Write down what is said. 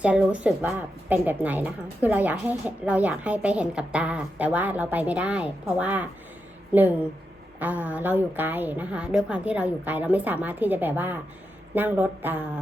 จะรู้สึกว่าเป็นแบบไหนนะคะ คือเราอยากให้ไปเห็นกับตา แต่ว่าเราไปไม่ได้ เพราะว่า หนึ่ง เราอยู่ไกลนะคะ ด้วยความที่เราอยู่ไกลเราไม่สามารถที่จะแบบว่า นั่งรถ